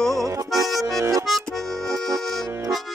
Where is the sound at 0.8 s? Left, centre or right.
Right.